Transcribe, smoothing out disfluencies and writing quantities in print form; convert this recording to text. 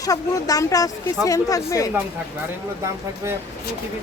সবগুলোর দামটা আজকে সেম থাকবে? সেম দাম থাকবে। আর এগুলোর দাম থাকবে প্রতি পিস।